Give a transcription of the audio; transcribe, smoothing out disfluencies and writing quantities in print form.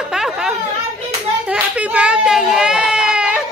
Happy birthday, yeah!